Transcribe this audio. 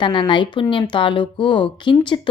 తన నైపుణ్యం తాలూకు కించిత్.